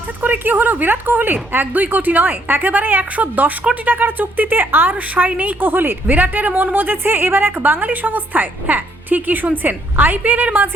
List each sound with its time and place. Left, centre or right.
0.2 s a woman's voice: right
6.1 s a woman's voice: right